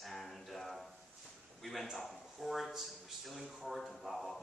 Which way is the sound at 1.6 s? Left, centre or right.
Centre.